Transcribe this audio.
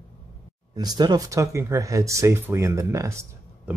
Instead of tucking her head safely in the nest, the